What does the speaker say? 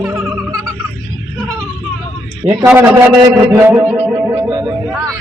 51,001 રૂપિયો.